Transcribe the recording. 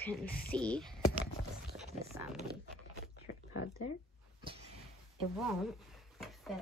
You can see, just put this on the tripod there. It won't fit.